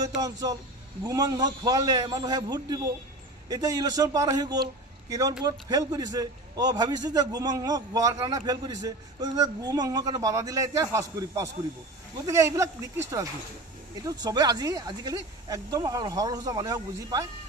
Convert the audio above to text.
অঞ্চল, গোমাংস খোৱালে মানুহে ভোট দিব। এতিয়া ইলেকশ্যন পাৰ হৈ গ'ল, কেইটামান ভোট ফেইল কৰিছে। ভাবিছে যে গোমাংস খোৱাৰ কাৰণে ফেইল কৰিছে, গতিকে গোমাংসৰ কাৰণে বাধা দিলে এতিয়া পাছ কৰিব। গতিকে এইবিলাক নিকৃষ্ট ৰাজনীতি। এইটো চবে আজিকালি একদম সৰল সোজা মানুহে বুজি পায়।